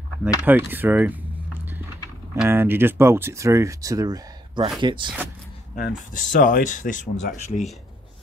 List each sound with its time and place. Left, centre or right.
0.5 s a sound: centre
2.3 s speech: centre
5.8 s speech: left